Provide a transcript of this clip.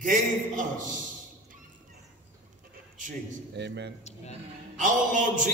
Gave us Jesus. Amen. Our Lord.